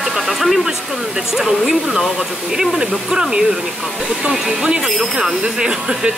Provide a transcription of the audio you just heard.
갔다 3인분 시켰는데 진짜 한 5인분 나와가지고 1인분에 몇 그램이에요? 이러니까 보통 두 분이서 이렇게는 안 드세요.